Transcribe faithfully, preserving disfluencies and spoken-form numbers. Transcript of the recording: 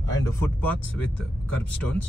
And footpaths with kerb stones.